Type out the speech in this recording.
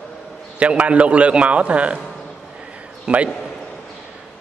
ចឹងបានលោកលើកមកថាម៉េច?